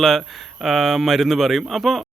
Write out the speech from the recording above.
മരുന്ന് പറയും. അപ്പോൾ